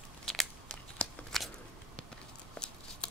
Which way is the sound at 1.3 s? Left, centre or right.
Centre.